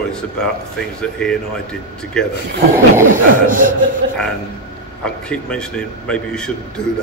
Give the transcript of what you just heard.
About things that he and I did together. And I keep mentioning maybe you shouldn't do that.